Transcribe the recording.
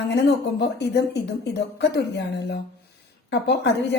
അങ്ങനെ നോക്കുമ്പോൾ ഇതും ഇതും ഇതൊക്കെ തുല്യമാണല്ലോ. അപ്പോൾ അത്.